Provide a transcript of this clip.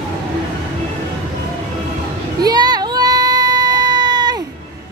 Yeah, way!